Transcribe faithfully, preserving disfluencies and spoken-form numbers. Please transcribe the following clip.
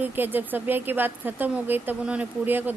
किया। जब सबिया की बात खत्म हो गई तब उन्होंने पूरिया को।